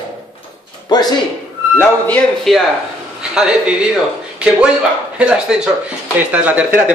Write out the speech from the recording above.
Pues sí, la audiencia ha decidido que vuelva el ascensor. Esta es la tercera temporada.